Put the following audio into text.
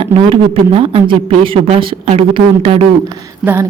నోరు విప్పిందా అని చెప్పి సుభాష్ అడుగుతూ ఉంటాడు. దానికి.